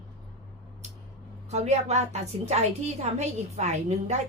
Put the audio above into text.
เขาเรียกว่าตัดสินใจที่ทำให้อีกฝ่ายหนึ่งได้